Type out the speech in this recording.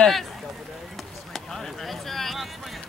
That's all right.